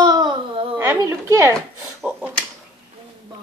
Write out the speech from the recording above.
Amy, look here. Oh.